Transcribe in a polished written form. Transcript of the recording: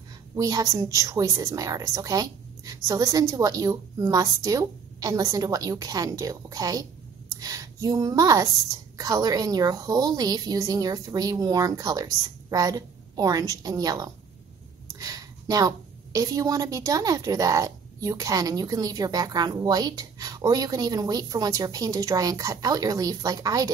We have some choices, my artists, okay? So listen to what you must do and listen to what you can do, okay? You must color in your whole leaf using your three warm colors, red, orange, and yellow. Now, if you want to be done after that, you can, and you can leave your background white, or you can even wait for once your paint is dry and cut out your leaf like I did.